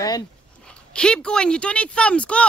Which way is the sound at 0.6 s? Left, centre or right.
Centre.